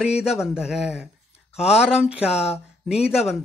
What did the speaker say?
नीतवन्तः। हारं च नीतवन्तः।